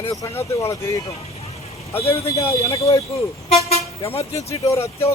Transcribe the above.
అనే సంగతి వాళ్ళకి తెలియటం. అదేవిధంగా వెనక వైపు ఎమర్జెన్సీ డోర్ అత్యవసర.